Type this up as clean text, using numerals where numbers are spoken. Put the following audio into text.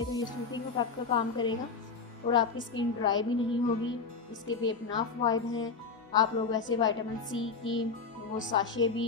तो ये soothing effect का काम करेगा और आपकी स्किन ड्राई भी नहीं होगी। इसके बेपनाह फ़वाइद हैं। आप लोग वैसे विटामिन सी की वो साशे भी।